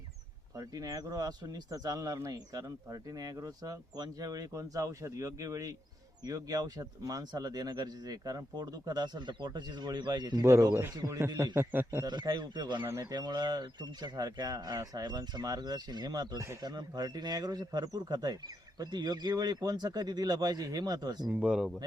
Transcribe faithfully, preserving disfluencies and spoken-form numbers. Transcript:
फर्टीन agro असून नुसतं चालणार नाही, कारण फर्टीन ॲग्रोचं कोणत्या वेळी कोणचं औषध योग्य वेळी योग्य औषध माणसाला देणं गरजेचं आहे. कारण पोट दुखत असेल तर पोटाचीच गोळी पाहिजे, तिथे बरोबर. डोक्याची गोळी दिली तर काही उपयोग होणार नाही. त्यामुळं तुमच्यासारख्या अं, साहेबांचं मार्गदर्शन हे महत्वाचं आहे. कारण फर्टीन ॲग्रोचे भरपूर खत आहे, पण ती योग्य वेळी कोणचं कधी दिलं पाहिजे हे महत्वाचं आहे. बरोबर.